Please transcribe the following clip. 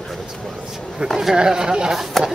But it's close.